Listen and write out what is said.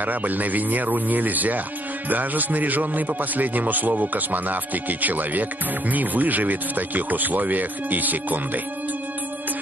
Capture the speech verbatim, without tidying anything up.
Корабль на Венеру нельзя. Даже снаряженный по последнему слову космонавтики человек не выживет в таких условиях и секунды.